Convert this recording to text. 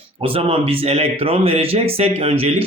O zaman biz elektron vereceksek öncelik